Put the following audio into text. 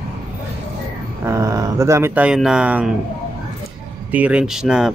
Gagamit tayo ng T-wrench na.